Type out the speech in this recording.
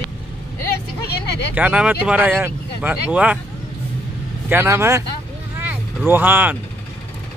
क्या नाम है तुम्हारा यार बुआ? क्या नाम है? रोहान।